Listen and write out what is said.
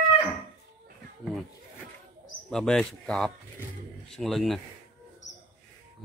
Ba B sụp cọp sân lưng nè.